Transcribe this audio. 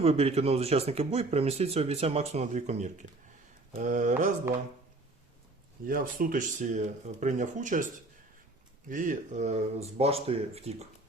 Виберіть одного з учасників бою, перемістіть цього бійця максимум на дві комірки. Раз, два. Я в сутичці прийняв участь і з башти втік.